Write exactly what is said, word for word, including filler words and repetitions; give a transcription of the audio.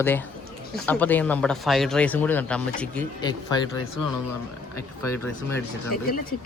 അതെ, അപ്പോൾ ദേ നമ്മുടെ ഫ്രൈഡ് റൈസും കൂടി കണ്ടു. അമ്മച്ചിക്ക് egg fried rice വേണമെന്ന് പറഞ്ഞു. Egg fried rice മേടിച്ചിട്ടുണ്ട്.